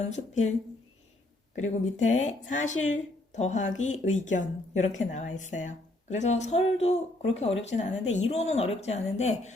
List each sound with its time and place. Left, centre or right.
0.1 s speech: left
2.0 s speech: left